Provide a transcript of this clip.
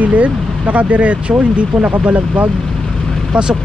Gilid, nakadiretso, hindi po nakabalagbag. Pasok.